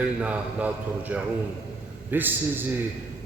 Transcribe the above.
La turcaun. Biz sizi.